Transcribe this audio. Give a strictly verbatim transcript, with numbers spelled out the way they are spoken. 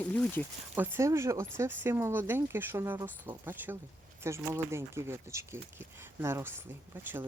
Люди, оце вже, оце все молоденьке, що наросло, бачили? Це ж молоденькі веточки, які наросли. Бачили?